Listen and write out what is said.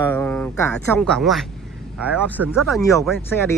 Cả trong cả ngoài. Đấy, option rất là nhiều với xe thì.